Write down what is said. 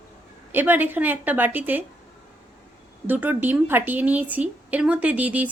এবার এখানে একটা বাটিতে দুটো ডিম ফাটিয়ে নিয়েছি। এর মধ্যে দিয়ে দিয়েছি।